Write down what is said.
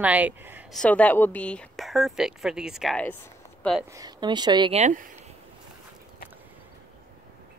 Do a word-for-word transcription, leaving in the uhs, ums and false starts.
Night, so that will be perfect for these guys. But let me show you again.